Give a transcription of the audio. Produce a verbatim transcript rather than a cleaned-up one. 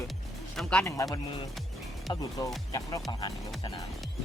นำการ์ดหนึ่งใบบนมือ เข้าสู่ soul จากรอบสังหารหนึ่งใบบนสนาม